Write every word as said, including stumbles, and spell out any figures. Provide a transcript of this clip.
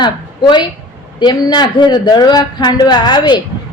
કોઈ તેમના ઘેર દળવા ખાંડવા આવે.